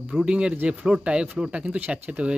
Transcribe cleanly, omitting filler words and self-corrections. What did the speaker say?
ব্রুডিংয়ের যে ফ্লোরটা, এই ফ্লোরটা কিন্তু স্যাঁতসেঁতে হয়ে।